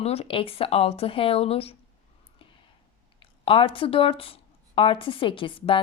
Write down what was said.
Olur. Eksi 6h olur. Artı 4 artı 8. Ben